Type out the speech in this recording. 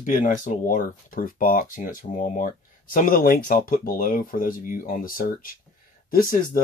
Be a nice little waterproof box. You know, it's from Walmart. Some of the links I'll put below for those of you on the search. This is the